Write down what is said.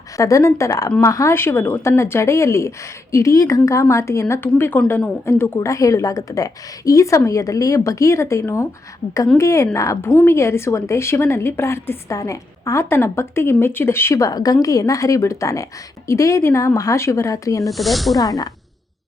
ತದನಂತರ ಮಹಾಶಿವನು ತನ್ನ ಜಡೆಯಲ್ಲಿ ಇಡೀ ಗಂಗಾ ಮಾತೆಯನ್ನು ತುಂಬಿಕೊಂಡನು ಎಂದು ಕೂಡ ಹೇಳಲಾಗುತ್ತದೆ. ಈ ಸಮಯದಲ್ಲಿ ಭಗೀರಥನು ಗಂಗೆಯನ್ನು ಭೂಮಿಗೆ ಹರಿಸುವಂತೆ ಶಿವನಲ್ಲಿ ಪ್ರಾರ್ಥಿಸ್ತಾನೆ. ಆತನ ಭಕ್ತಿಗೆ ಮೆಚ್ಚಿದ ಶಿವ ಗಂಗೆಯನ್ನು ಹರಿಬಿಡ್ತಾನೆ. ಇದೇ ದಿನ ಮಹಾಶಿವರಾತ್ರಿ ಎನ್ನುತ್ತದೆ ಪುರಾಣ.